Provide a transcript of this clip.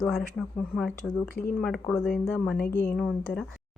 ಅರಶಿನ ಕುಂಕುಮ ಹಚ್ಚೋದು, ಕ್ಲೀನ್ ಮಾಡ್ಕೊಳ್ಳೋದ್ರಿಂದ ಮನೆಗೆ ಏನೋ ಒಂಥರ.